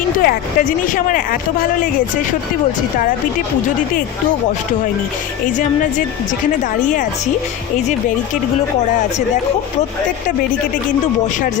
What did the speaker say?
কিন্তু একটা জিনিস আমার এত ভালো লেগেছে, সত্যি বলছি, তারাপীঠে পুজো দিতে একটুও কষ্ট হয়নি। এই যে আমরা যেখানে দাঁড়িয়ে আছি, এই যে ব্যারিকেডগুলো করা আছে, দেখো প্রত্যেকটা ব্যারিকেডে কিন্তু বসার।